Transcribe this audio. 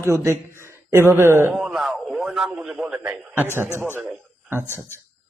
কেউ দেখ, এভাবে? ও না, ওই নামগুলি বলে নাই। আচ্ছা আচ্ছা বলে নাই। আচ্ছা আচ্ছা।